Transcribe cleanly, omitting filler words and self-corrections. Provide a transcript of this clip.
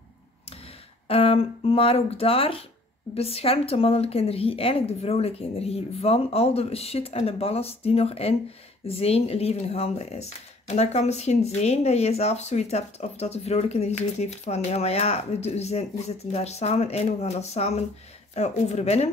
Maar ook daar beschermt de mannelijke energie eigenlijk de vrouwelijke energie van al de shit en de ballast die nog in zijn leven gaande is. En dat kan misschien zijn dat je zelf zoiets hebt, of dat de vrouwelijke energie zoiets heeft van, ja, maar ja, we zitten daar samen in, we gaan dat samen overwinnen.